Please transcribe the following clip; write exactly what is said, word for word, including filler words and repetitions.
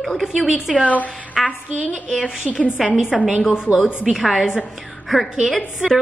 Like a few weeks ago asking if she can send me some mango floats because her kids, they're